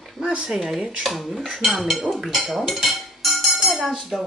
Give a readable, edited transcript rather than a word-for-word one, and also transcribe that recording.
Masę jajeczną już mamy ubitą. Teraz do